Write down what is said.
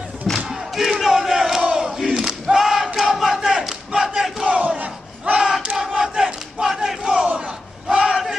Tino ne hoki, a ka mate, mate kora, a ka mate, mate kora, a te.